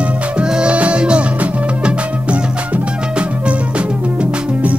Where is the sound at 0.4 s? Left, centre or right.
Centre.